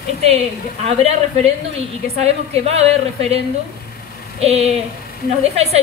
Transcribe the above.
Habrá referéndum y que sabemos que va a haber referéndum, nos deja esa